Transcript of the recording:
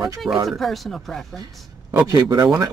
I think it's a personal preference. Okay, but I want to.